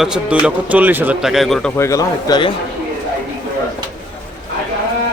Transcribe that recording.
হচ্ছে 2,40,000 টাকা। এই গরুটা হয়ে গেল একটু আগে।